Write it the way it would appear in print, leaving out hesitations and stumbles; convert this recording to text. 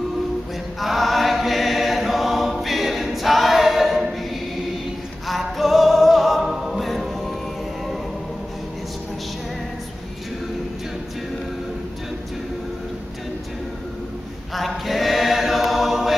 When I get home feeling tired and beat, I go up where the air is fresh and sweet. I get away.